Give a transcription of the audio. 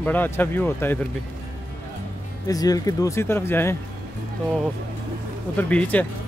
बड़ा अच्छा व्यू होता है इधर भी। इस झील की दूसरी तरफ जाएं तो उधर बीच है।